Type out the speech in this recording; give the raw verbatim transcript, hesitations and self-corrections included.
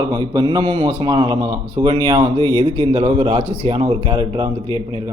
இருக்கும். இப்போ இன்னமும் மோசமான நிலமை தான். சுகன்யா வந்து எதுக்கு இந்த அளவுக்கு ராட்சசியான ஒரு கேரக்டராக வந்து க்ரியேட் பண்ணியிருக்காங்க?